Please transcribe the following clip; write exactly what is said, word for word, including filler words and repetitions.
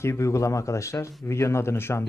Gibi bir uygulama arkadaşlar. Videonun adını şu an